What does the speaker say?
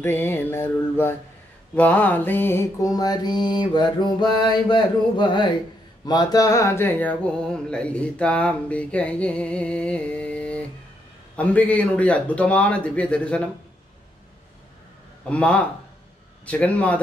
அருள்வாய். வாலை குமரி வருவாய் வருவாய் மாதா ஜெய ஓம் லலிதாம்பிகையே. அம்பிகையினுடைய அற்புதமான திவ்ய தரிசனம். அம்மா ஜெகன்மாதா.